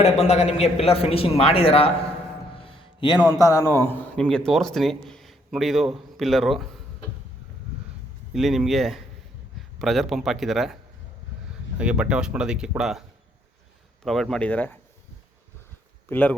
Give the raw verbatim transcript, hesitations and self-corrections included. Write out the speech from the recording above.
ಕಡೆ ಬಂದಾಗ ನಿಮಗೆ ಪಿಲ್ಲರ್ ಫಿನಿಶಿಂಗ್ ಮಾಡಿದಾರಾ ಏನು ಅಂತ ನಾನು ನಿಮಗೆ ತೋರಿಸ್ತೀನಿ. ನೋಡಿ, ಇದು ಪಿಲ್ಲರು. ಇಲ್ಲಿ ನಿಮಗೆ ಪ್ರೆಷರ್ ಪಂಪ್ ಹಾಕಿದ್ದಾರೆ. ಹಾಗೆ ಬಟ್ಟೆ ವಾಶ್ ಮಾಡೋದಕ್ಕೆ ಕೂಡ ಪ್ರೊವೈಡ್ ಮಾಡಿದ್ದಾರೆ ಪಿಲ್ಲರ್.